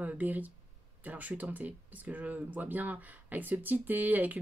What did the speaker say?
Berry. Alors je suis tentée, parce que je me vois bien avec ce petit thé, avec une